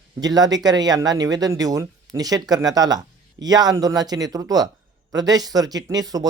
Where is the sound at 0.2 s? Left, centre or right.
Centre.